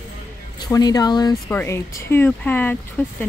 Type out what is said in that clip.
$20 for a 2-pack Twist and